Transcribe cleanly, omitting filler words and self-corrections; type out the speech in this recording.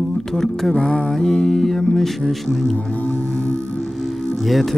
ቱርክ ባይ የምሸሽ ነኝ ወይ?